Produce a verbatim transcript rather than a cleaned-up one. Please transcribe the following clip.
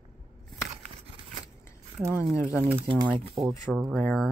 I don't think there's anything like ultra rare.